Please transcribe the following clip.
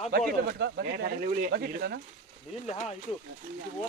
బకెట్లో పట్టుకో, బకెట్లో. నీళ్ళు ఇటు.